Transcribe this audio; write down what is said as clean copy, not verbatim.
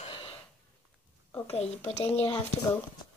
Okay, but then you have to go.